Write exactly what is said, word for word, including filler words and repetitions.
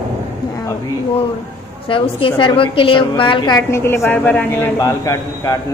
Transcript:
अभी वो सर उसके सर्वज्ञ के लिए बाल काटने के लिए बार बार आने वाले। बाल काट काटने।